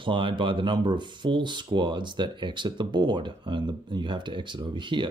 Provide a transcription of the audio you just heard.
By the number of full squads that exit the board, and you have to exit over here.